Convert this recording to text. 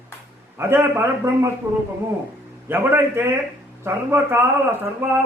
అదే పరబ్రహ్మ స్వరూపము. ఎవడైతే సర్వకాల.